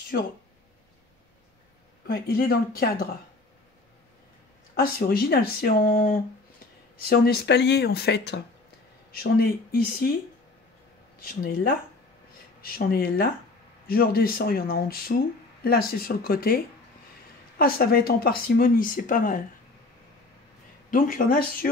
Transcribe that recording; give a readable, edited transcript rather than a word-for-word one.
Ouais, il est dans le cadre. Ah, c'est original, c'est en espalier en fait. J'en ai ici, j'en ai là, j'en ai là. Je redescends, il y en a en dessous. Là, c'est sur le côté. Ah, ça va être en parcimonie, c'est pas mal. Donc, il y en a sur